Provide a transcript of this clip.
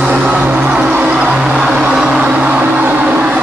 (no speech)